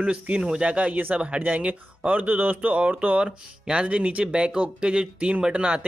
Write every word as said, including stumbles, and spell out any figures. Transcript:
Screen हो जाएगा, ये सब हट जाएंगे। और तो दोस्तों और तो और यहाँ से जो नीचे बैक के जो तीन बटन आते